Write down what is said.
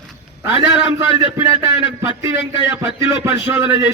Rajaram sir చెప్పినట్టు ఆయన పత్తి వెంకయ్య పత్తిలో పరిశోధన చేసి.